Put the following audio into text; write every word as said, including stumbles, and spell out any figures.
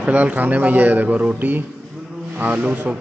फिलहाल खाने में ये है देखो, रोटी, आलू सब।